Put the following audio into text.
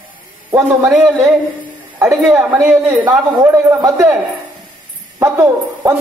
ಒಂದು ಮನೆಯಲ್ಲಿ, ಅಡಿಗೆಯ ಮನೆಯಲ್ಲಿ ನಾಲ್ಕು ಗೋಡೆಗಳ ಮಧ್ಯೆ ಮತ್ತು ಒಂದು.